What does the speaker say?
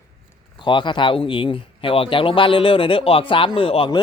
ขอคาถาอุ๋งอิ๋ง ให้ออกจากโรงพยาบาลเร็วๆหน่อยเด้อ ออก 3 มื้อออกเล